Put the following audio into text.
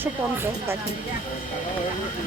50 দেখেন।